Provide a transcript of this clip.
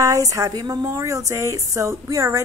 Guys, happy Memorial Day. So we are ready.